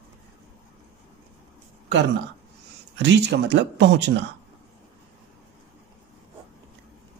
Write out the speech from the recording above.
करना, रीच का मतलब पहुंचना।